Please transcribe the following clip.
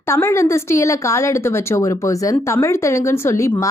தமிழ் இண்டஸ்ட்ரியில கால் எடுத்து வச்ச ஒரு பர்சன் தமிழ் தெலுங்குன்னு சொல்லி.